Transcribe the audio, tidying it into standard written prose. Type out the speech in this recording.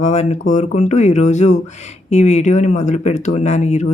వారిని కోరుకుంటూ ఈరోజు ఈ వీడియోని మొదలు పెడుతున్నాను. ఈరోజు.